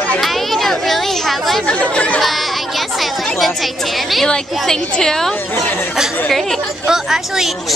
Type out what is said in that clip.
I don't really have one, but I guess I like the Titanic. You like to sing too? That's great. Well, actually,